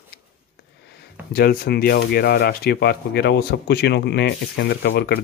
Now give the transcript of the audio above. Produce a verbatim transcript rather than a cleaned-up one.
जल संध्या वगैरह, राष्ट्रीय पार्क वगैरह, वो सब कुछ इन्होंने इसके अंदर कवर कर।